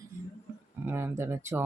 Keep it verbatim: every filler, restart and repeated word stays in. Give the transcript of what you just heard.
എന്താണ് ചോ.